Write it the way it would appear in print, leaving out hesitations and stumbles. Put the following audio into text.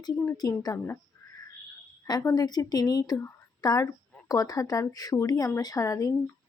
কিন্তু চিনতাম না। এখন দেখছি তিনিই তো, তার কথা, তার সুরই আমরা সারাদিন।